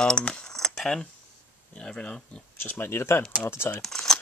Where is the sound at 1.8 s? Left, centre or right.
Left.